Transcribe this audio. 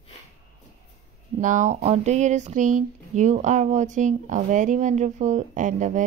Now onto your screen, you are watching a very wonderful and a very